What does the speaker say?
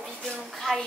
O vidro não caiu.